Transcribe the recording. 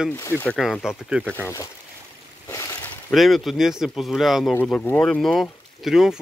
И така нататък, и така нататък. Времето днес не позволява много да говорим, но Триумф.